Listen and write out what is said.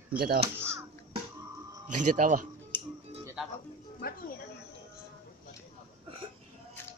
Pencet apa? Pencet apa? Pencet apa? Batu nih.